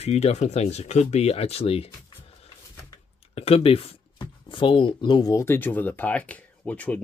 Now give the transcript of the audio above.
Few different things. It could be full low voltage over the pack, which would